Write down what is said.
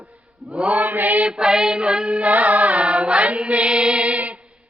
భూమిపైనున్నవన్నీ.